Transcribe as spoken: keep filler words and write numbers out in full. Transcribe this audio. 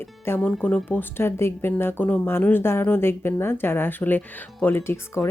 তেমন কোনো পোস্টার দেখবেন না, কোনো মানুষ দাঁড়ানো দেখবেন না যারা আসলে পলিটিক্স করে।